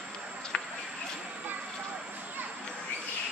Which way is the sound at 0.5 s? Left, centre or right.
Left.